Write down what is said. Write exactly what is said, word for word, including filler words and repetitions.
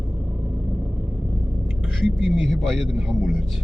Krzypi mi chyba jeden hamulec.